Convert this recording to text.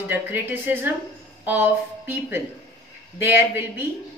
The criticism of people. There will be